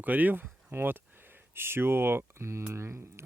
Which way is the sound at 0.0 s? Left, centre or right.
Right.